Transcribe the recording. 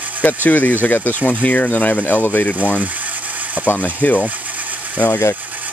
I've got two of these. I got this one here, and then I have an elevated one up on the hill. Well, I got